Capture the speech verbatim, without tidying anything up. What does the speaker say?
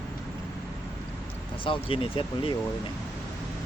ถ้าเศร้ากินนี่เซ็ตบักลีโอเลยเนี่ย